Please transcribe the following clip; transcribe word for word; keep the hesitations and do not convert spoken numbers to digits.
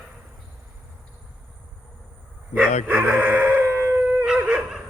ഇതാക്കി ഇതാക്കി.